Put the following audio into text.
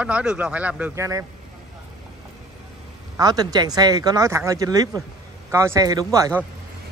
Nói được là phải làm được nha anh em. Đó, tình trạng xe thì có nói thẳng ở trên clip rồi. Coi xe thì đúng vậy thôi.